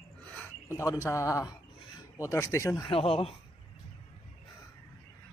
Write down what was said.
Punta ko dun sa water station. Oo.